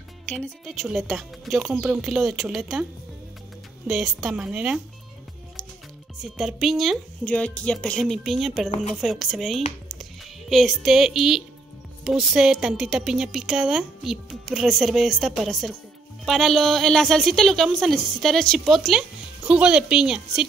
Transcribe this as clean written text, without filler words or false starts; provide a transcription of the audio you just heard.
¿Qué necesita? Chuleta. Yo compré un kilo de chuleta de esta manera. Necesitar piña. Yo aquí ya pelé mi piña, perdón lo feo que se ve ahí. Y puse tantita piña picada y reservé esta para hacer jugo. En la salsita lo que vamos a necesitar es chipotle, jugo de piña.